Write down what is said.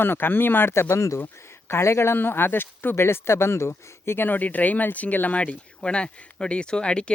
ಕಮ್ಮಿ ಮಾಡ್ತಾ ಬಂದು ಕಳೆಗಳನ್ನು ಆದಷ್ಟು ಬೆಳೆಸ್ತಾ ಬಂದು ಈಗ ನೋಡಿ ಡ್ರೈ ಮಲ್ಚಿಂಗ್ ಎಲ್ಲ ಮಾಡಿ ಒಣ ನೋಡಿ. ಸೊ ಅಡಿಕೆ.